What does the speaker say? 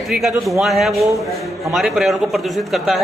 Factory का जो धुआं है वो हमारे पर्यावरण को प्रदूषित करता है।